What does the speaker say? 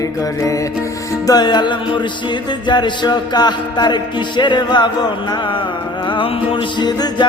ঘরে। দয়াল মুর্শিদ যার সখা তার কিসের ভাবনা, মুর্শিদ।